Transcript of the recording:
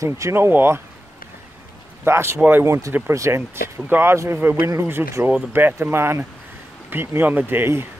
Think, do you know what? That's what I wanted to present. Regardless of a win, lose or draw, the better man beat me on the day.